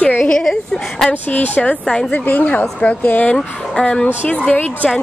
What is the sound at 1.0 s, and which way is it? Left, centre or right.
Speech, left.